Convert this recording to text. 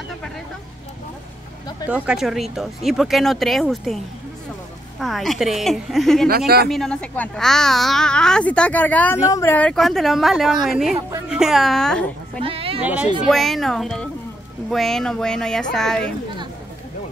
Dos cachorritos. ¿Y por qué no tres usted? Ay, tres. Vienen en camino no sé cuántos. Ah, si está cargando, hombre. A ver cuántos más le van a venir. Bueno, ya saben.